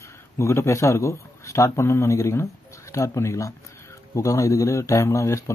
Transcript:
உங்கள்கிட்ட பைசா இருக்கோ ஸ்டார்ட் பண்ணணும்னு நினைக்கிறீங்கன்னா ஸ்டார்ட் பண்ணிக்கலாம். ஓகேங்களா? இதுக்குள்ளே டைம்லாம் வேஸ்ட்.